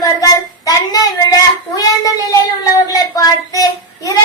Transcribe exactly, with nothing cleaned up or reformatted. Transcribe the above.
அவர்கள் தன்னை விட உயர்ந்த நிலையில் உள்ளவர்களை பார்த்து.